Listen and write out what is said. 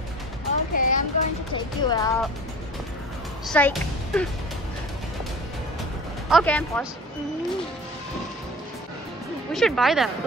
Okay, I'm going to take you out. Psych. Okay, I'm paused. We should buy that.